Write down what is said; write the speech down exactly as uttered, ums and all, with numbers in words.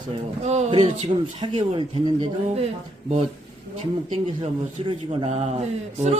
어. 그래서 지금 사 개월 됐는데도 네. 뭐 뒷목 땡겨서 뭐 쓰러지거나 네. 뭐.